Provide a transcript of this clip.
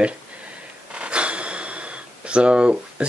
So,